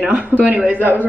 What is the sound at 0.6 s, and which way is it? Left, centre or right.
Speech, right.